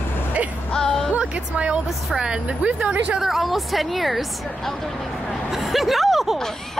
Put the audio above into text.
Look, it's my oldest friend. We've known each other almost 10 years. Your elderly friend. No!